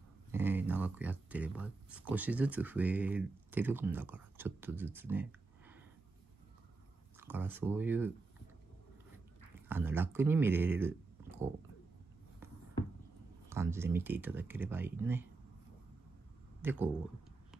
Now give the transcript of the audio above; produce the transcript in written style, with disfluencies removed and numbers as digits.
ね、長くやってれば少しずつ増えてるんだから、ちょっとずつね。だからそういう、楽に見れる、こう、感じで見ていただければいいね。で、こう、